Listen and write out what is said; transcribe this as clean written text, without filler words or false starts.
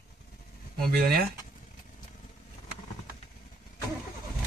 Mobilnya.